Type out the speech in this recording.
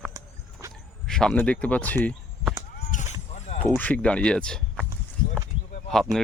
সামনে দেখতে পাচ্ছি কৌশিক দাঁড়িয়ে আছে, হাত নেড়ে।